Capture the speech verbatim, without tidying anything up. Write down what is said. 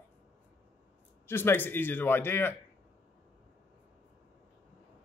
Just makes it easier to I D it.